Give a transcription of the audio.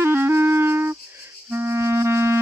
(no speech)